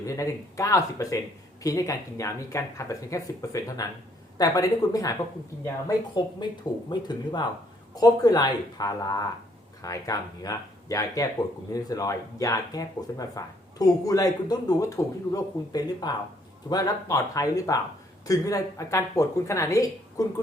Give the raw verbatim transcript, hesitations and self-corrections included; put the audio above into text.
ได้ถึง เก้าสิบเปอร์เซ็นต์เพียงในการกินยามีการผ่าตัดเพียงแค่ สิบเปอร์เซ็นต์เท่านั้น แต่ประเด็นที่คุณไม่หายเพราะคุณกินยาไม่ครบไม่ถูกไม่ถึงหรือเปล่า ครบคืออะไร พาราคลายกล้ามเนื้อ ยาแก้ปวดกลุ่มสเตียรอยด์ยาแก้ปวดเส้นประสาทถูกคืออะไรคุณต้องดูว่าถูกที่ดูว่าคุณเป็นหรือเปล่า ถูกไหมแล้วปลอดภัยหรือเปล่า ถึงเวลาอาการปวดคุณขนาดนี้ คุณ